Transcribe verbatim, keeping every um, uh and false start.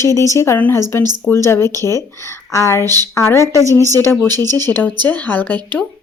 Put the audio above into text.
বসিয়ে দিয়েছি, কারণ হাজব্যান্ড স্কুল যাবে খেয়ে। আর আরও একটা জিনিস যেটা বসিয়েছি সেটা হচ্ছে হালকা একটু।